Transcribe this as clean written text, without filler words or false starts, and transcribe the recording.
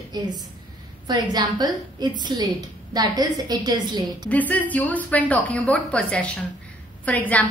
Is. For example, it's late. That is, it is late. This is used when talking about possession. For example,